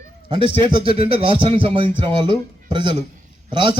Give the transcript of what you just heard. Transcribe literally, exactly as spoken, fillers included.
అంటే state subject అంటే రాష్ట్రానికి సంబంధించిన వాళ్ళు, ప్రజలు. రాష్ట్ర.